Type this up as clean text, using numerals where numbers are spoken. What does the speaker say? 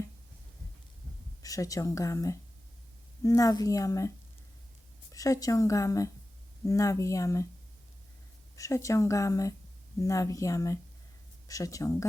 Przeciągamy, nawijamy, przeciągamy, nawijamy, przeciągamy, nawijamy, przeciągamy.